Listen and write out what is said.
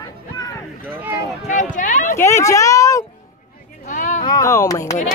Get it, Joe! Oh my goodness.